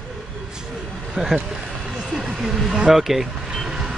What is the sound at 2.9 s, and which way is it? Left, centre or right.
Vehicle, centre.